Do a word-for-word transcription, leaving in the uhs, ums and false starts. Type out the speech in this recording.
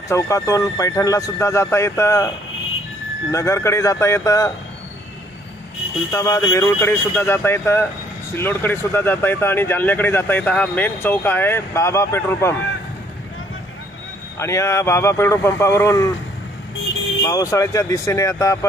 चौकातून पैठणला सुद्धा जाता येतं, नगरकडे जाता येतं, खुलताबाद वेरूळकडे सुद्धा जाता येतं, सिल्लोडकडे सुद्धा जाता येतं आणि जालन्याकडे जाता येतं. हा मेन चौक आहे बाबा पेट्रोल पंप आणि या बाबा पेट्रोल पंपावरून पावसाळ्याच्या दिशेने आता आपण.